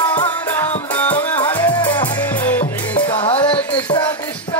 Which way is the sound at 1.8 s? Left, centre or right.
Centre.